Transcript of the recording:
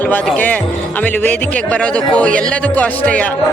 ಅಲ್ವಾ ಅದಕ್ಕೆ. ಆಮೇಲೆ ವೇದಿಕೆಗೆ ಬರೋದಕ್ಕೂ ಎಲ್ಲದಕ್ಕೂ ಅಷ್ಟೇ.